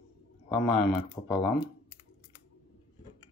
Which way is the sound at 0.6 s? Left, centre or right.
Centre.